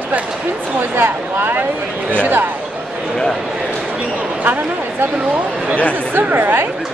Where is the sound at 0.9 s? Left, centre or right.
Right.